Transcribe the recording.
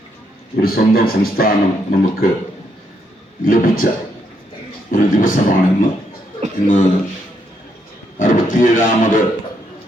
ഒരു സ്വന്തം സംസ്ഥാനം നമുക്ക് ലഭിച്ച ഒരു ദിവസമാണിന്ന്. ഇന്ന് 67-ാമത്.